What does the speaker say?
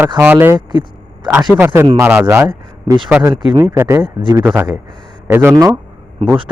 খাওয়ালে 80% মারা যায়, 20% কৃমি পেটে জীবিত থাকে। এজন্য।